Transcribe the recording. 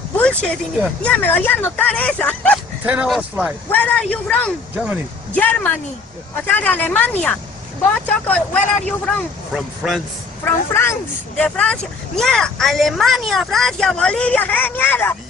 Bullshit. Ya me lo voy a anotar esa. 10 hours flight. Where are you from? Germany. Germany. O sea, de Alemania. Vos, Choco, where are you from? From France. From France, de Francia. Mierda, Alemania, Francia, Bolivia, mierda.